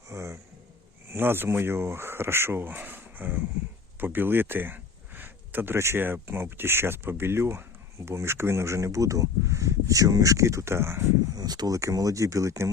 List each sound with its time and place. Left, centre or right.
0.1 s speech: right
11.3 s speech: right